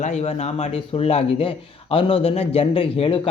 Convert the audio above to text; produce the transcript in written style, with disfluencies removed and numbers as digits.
ಇವ ನಾ ಮಾಡಿ ಸುಳ್ಳಾಗಿದೆ ಅನ್ನೋದನ್ನು ಜನರಿಗೆ ಹೇಳೋಕೆ.